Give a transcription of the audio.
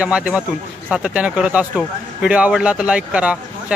माध्यमातून सातत्यानं करत असतो. व्हिडिओ आवडला तर लाईक करा.